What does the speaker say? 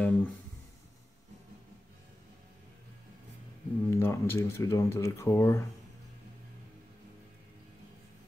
Nothing seems to be done to the core.